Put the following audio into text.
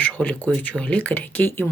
Вашого лікуючого лікаря, який і